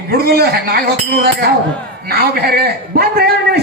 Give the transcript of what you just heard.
ಬಿಡುದಿಲ್ಲ ನಾಯಿ ಹೊತ್ತು ಊರಾಗ. ಹೌದು. ನಾವು ಬೇರೆ. ಬಂದ್ರೆ ಹೇಳಿ.